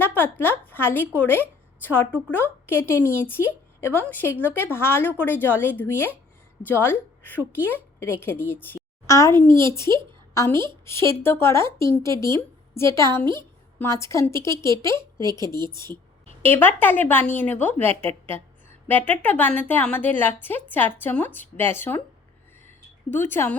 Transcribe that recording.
পাতলা ফালি করে 6 টুকরো কেটে নিয়েছি এবং সেগুলোকে ভালো করে জলে ধুয়ে জল শুকিয়ে রেখে দিয়েছি। আর নিয়েছি আমি সেদ্ধ করা 3টে ডিম, যেটা আমি মাঝখান থেকে কেটে রেখে দিয়েছি। এবার তাহলে বানিয়ে নেব ব্যাটারটা। ব্যাটারটা বানাতে আমাদের লাগছে 4 চামচ বেসন, 2 চামচ।